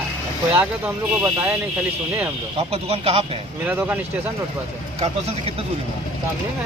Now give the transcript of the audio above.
कोई आके तो हम लोग को बताया नहीं, खाली सुने हम लोग। तो आपका दुकान कहाँ पे है? मेरा दुकान स्टेशन रोड पर है। कारपोरेशन से कितने दूरी में? सामने में।